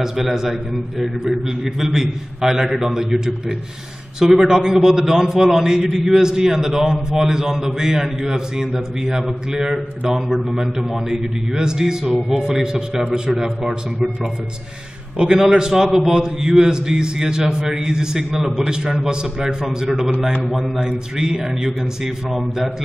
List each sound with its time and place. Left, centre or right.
0.0 s a man's voice: centre
1.6 s a man's voice: centre
2.0 s a man's voice: centre
15.1 s a man's voice: centre
21.2 s a man's voice: centre